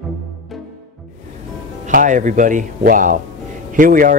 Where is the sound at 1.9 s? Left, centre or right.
Right.